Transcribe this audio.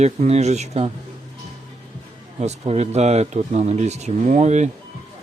Є книжечка. Розповідає тут на англійській мові.